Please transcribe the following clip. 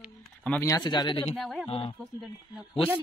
हम अभी यहाँ से जा रहे हैं, लेकिन हाँ। वो।